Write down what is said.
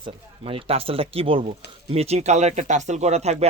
মানে টার্সেলটা কি বলবো, ম্যাচিং কালার একটা টার্সেল করা থাকবে।